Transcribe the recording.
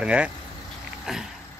பாருங்க.